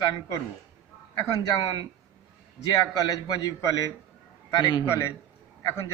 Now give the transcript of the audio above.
আমি করব। এখন যেমন Zia college, Mujib college, Tarique college, এখন।